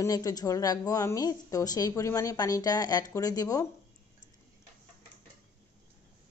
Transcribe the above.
একটু ঝোল রাখবো আমি, তো সেই পরিমাণে পানিটা অ্যাড করে দেব।